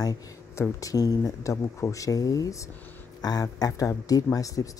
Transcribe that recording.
13 double crochets. After I did my slip